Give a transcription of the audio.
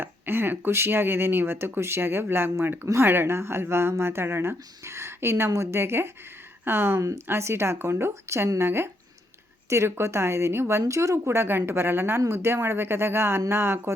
ಖುಷಿಯಾಗಿದ್ದೀನಿ ಇವತ್ತು, ಖುಷಿಯಾಗೆ ವ್ಲಾಗ್ ಮಾಡೋಣ ಅಲ್ವಾ, ಮಾತಾಡೋಣ. ಇನ್ನು ಮುದ್ದೆಗೆ ಹಸಿಟ್ಟು ಹಾಕ್ಕೊಂಡು ಚೆನ್ನಾಗೆ ತಿರುಗ್ಕೋತಾ ಇದ್ದೀನಿ. ಒಂಚೂರು ಕೂಡ ಗಂಟು ಬರಲ್ಲ. ನಾನು ಮುದ್ದೆ ಮಾಡಬೇಕಾದಾಗ ಅನ್ನ ಹಾಕೋ.